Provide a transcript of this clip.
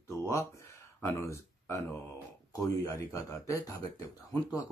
人は、こういうやり方で食べてください。本当は。